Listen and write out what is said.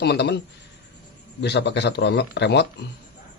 Teman-teman bisa pakai satu remote.